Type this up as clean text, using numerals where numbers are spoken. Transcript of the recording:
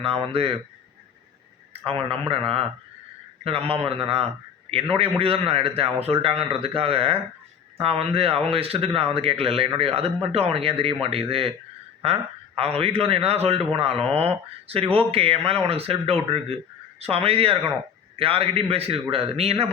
நான் வந்து அவங்கள நம்பினேனா இல்லை நம்பாமல் இருந்தேனா? என்னுடைய முடிவு தான் நான் எடுத்தேன். அவங்க சொல்லிட்டாங்கன்றதுக்காக நான் வந்து அவங்க இஷ்டத்துக்கு நான் வந்து கேட்கல. என்னுடைய அது மட்டும் அவனுக்கு ஏன் தெரிய மாட்டேங்குது? ஆ, அவங்க வீட்டில் வந்து என்ன தான் சொல்லிட்டு போனாலும் சரி, ஓகே, என் மேலே உனக்கு செல்ஃப் டவுட் இருக்குது, ஸோ அமைதியாக இருக்கணும், யாருக்கிட்டையும் பேசியிருக்கக்கூடாது. நீ என்ன?